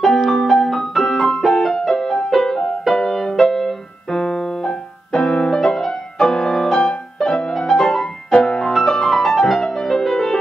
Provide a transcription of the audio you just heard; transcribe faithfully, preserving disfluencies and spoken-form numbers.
(no speech)